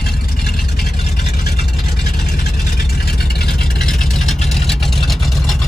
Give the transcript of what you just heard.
(no speech)